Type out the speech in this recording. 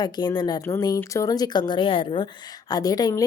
Pack ചെയ്യുന്നുണ്ടായിരുന്നു. നെയ്ച്ചോറും chicken കറിയായിരുന്നു. അതേ ടൈമിൽ.